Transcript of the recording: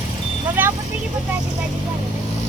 Mamaya po sige pag-pwede.